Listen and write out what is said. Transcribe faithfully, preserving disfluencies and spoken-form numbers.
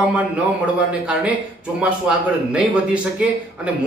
હવામાન ન મળવાને કારણે ચોમાસું આગળ નહીં વધી શકે અને.